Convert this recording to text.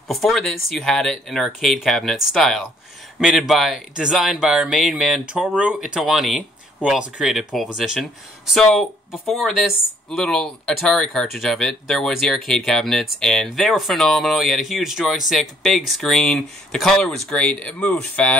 Before this, you had it in arcade cabinet style, designed by our main man Toru Itawani, who also created Pole Position. So before this little Atari cartridge of it, there was the arcade cabinets, and they were phenomenal. You had a huge joystick, big screen, the color was great, it moved fast.